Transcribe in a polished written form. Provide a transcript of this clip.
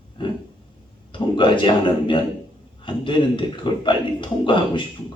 통과하지 않으면 안 되는데 그걸 빨리 통과하고 싶은 거예요.